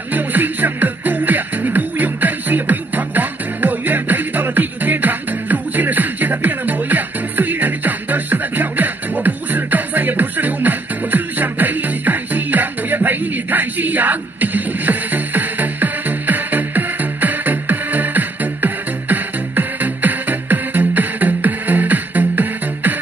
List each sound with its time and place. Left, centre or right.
0.1 s music: right